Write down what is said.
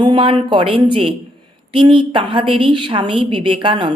অনুমান করেন যে তিনি তাহাদেরই স্বামী বিবেকানন্দ।